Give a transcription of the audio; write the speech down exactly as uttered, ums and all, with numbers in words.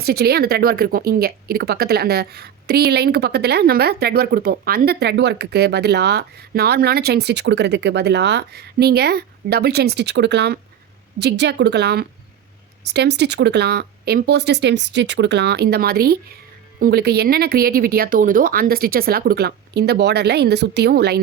ஸ்டிச்லேயே அந்த thread work இருக்கும். இங்கே இதுக்கு பக்கத்தில், அந்த த்ரீ லைனுக்கு பக்கத்தில் நம்ம த்ரெட் ஒர்க் கொடுப்போம். அந்த த்ரெட் ஒர்க்குக்கு பதிலாக, நார்மலான செயின் ஸ்டிச் கொடுக்கறதுக்கு பதிலாக நீங்கள் double chain stitch கொடுக்கலாம், ஜிக்ஜாக் கொடுக்கலாம், ஸ்டெம் ஸ்டிச் கொடுக்கலாம், embossed stem stitch கொடுக்கலாம். இந்த மாதிரி உங்களுக்கு என்னென்ன க்ரியேட்டிவிட்டியாக தோணுதோ அந்த ஸ்டிச்சஸ் எல்லாம் கொடுக்கலாம். இந்த பார்டரில் இந்த சுற்றியும் லைன்.